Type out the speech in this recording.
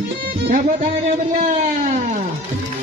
Tepuk tangan yang meriah.